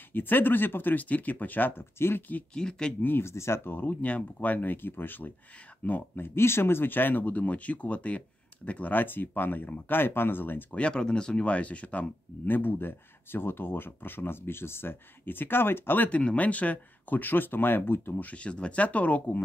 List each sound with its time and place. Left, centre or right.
0.1 s speech: left
2.0 s speech: left
2.5 s speech: centre
3.0 s speech: left
3.3 s speech: left
4.0 s speech: left
10.7 s speech: left
12.4 s speech: left
16.1 s speech: left
18.2 s speech: left